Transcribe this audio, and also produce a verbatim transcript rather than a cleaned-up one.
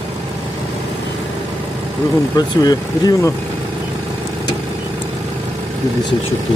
Двигун працює рівно. п'ятдесят чотири.